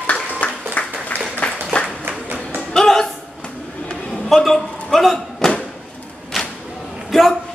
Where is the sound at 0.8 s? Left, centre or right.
Left.